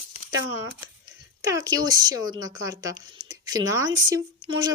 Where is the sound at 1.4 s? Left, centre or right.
Centre.